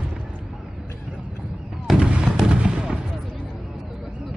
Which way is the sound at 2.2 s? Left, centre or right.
Centre.